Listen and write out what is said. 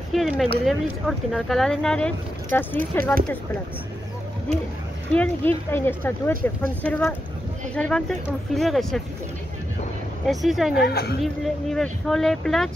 Hier in meinem Lieblingsort in Alcalá de Henares, das ist Cervantes Platz. Hier gibt eine Statuette von Cervantes und viele Geschäfte. Es ist ein liebevoller Platz.